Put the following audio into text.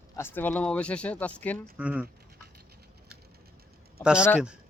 আসতে পারলাম অবশেষে তাসকিন। তাসকিন।